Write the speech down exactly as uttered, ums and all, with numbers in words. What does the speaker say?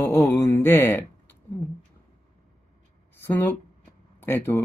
を産んで、その、えっと、